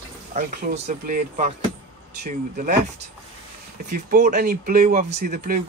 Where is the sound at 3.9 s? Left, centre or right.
Right.